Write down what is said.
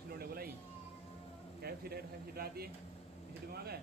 लोड़े बोलाई क्या सीधा सीधा दिए इसे दिमाग है।